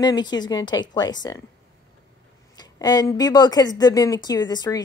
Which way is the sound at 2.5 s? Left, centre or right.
Centre.